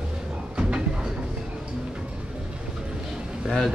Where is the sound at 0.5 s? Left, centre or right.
Right.